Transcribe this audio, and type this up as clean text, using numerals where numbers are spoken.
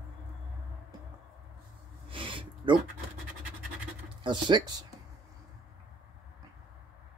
Nope. A 6.